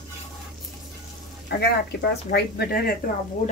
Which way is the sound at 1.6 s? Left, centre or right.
Left.